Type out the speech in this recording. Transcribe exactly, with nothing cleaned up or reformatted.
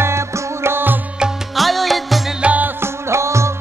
पूरो आयो दिन लासूड़ो।